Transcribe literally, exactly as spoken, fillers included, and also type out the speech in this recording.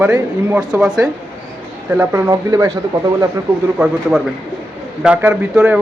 Imo WhatsApp আছে, তাহলে আপনারা নক দিলে ভাইয়ের সাথে কথা বলে আপনার কবুতর ক্রয় করতে পারবেন ঢাকার ভিতরে।